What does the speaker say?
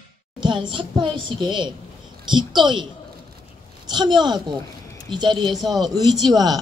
삭발식에 기꺼이 참여하고 이 자리에서 의지와